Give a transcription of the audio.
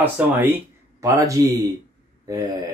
Aí, para de.